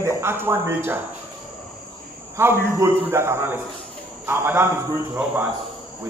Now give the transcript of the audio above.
The actual nature. How do you go through that analysis? Our madam is going to help us with.